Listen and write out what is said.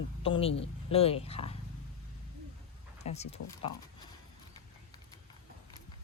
ตรงนี้เลยค่ะ จั่งสิถูกต้อง